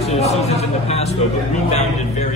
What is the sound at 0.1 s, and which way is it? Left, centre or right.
Speech, centre.